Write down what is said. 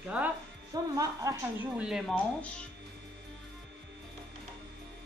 ثم راح نجو les manches.